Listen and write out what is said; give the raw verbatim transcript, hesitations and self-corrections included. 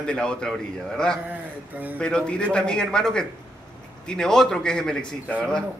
De la otra orilla, ¿verdad? Eh, Pero tiene también hermano que tiene otro que es emelecista, ¿verdad? Somos.